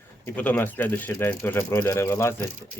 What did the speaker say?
І потім на слідуючий день теж бройлери вилазять.